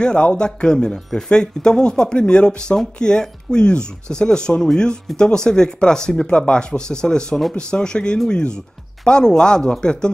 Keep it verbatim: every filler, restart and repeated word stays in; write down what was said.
geral da câmera, perfeito? Então vamos para a primeira opção, que é o I S O. Você seleciona o I S O, então você vê que para cima e para baixo você seleciona a opção, eu cheguei no I S O. Para o lado, apertando